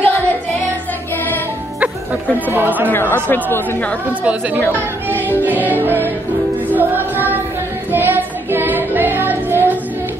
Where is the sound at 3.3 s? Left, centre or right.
Left.